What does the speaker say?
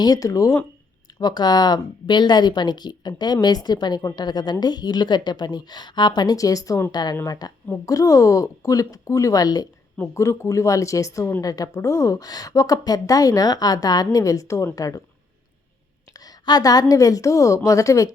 స్నేహితులు ఒక బేల్దారి పనికి, అంటే మేస్త్రి పనికి ఉంటారు కదండి, ఇల్లు కట్టే పని, ఆ పని చేస్తూ ఉంటారనమాట. ముగ్గురు కూలి వాళ్ళే. ముగ్గురు కూలి వాళ్ళు చేస్తూ ఉండేటప్పుడు ఒక పెద్ద ఆయన ఆ దారిని వెళ్తూ ఉంటాడు. ఆ దారిని వెళ్తూ మొదటి వ్యక్తి.